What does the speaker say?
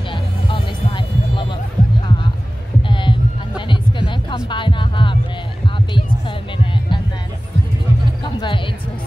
On this like blow up heart, and then it's going to combine our heart rate, our beats per minute, and then convert it into a